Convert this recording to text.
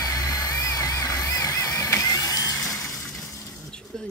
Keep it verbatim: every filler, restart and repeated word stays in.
She